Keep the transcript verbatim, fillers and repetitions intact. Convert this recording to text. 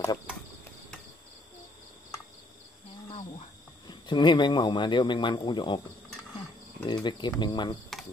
ครับ แมงเม่า ช่วงนี้แมงเม่ามาเดี๋ยวแมงมันคงจะออก ไปเก็บแมงมัน